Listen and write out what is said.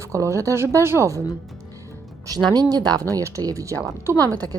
W kolorze też beżowym. Przynajmniej niedawno jeszcze je widziałam. Tu mamy takie